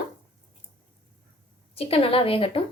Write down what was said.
Chicken நல்லா வேகட்டும்.